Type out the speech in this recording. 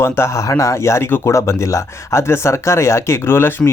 ಅಂತಹ ಹಣ ಯಾರಿಗೂ ಕೂಡ ಬಂದಿಲ್ಲ. ಆದರೆ ಸರ್ಕಾರ ಯಾಕೆ ಗೃಹಲಕ್ಷ್ಮಿ